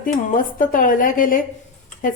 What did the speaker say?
अगदी मस्त तळल्या गेले.